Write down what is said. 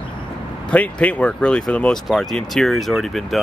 Paint work, really, for the most part. The interior's already been done.